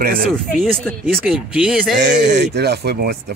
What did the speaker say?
É surfista, skatista, é, então já foi bom.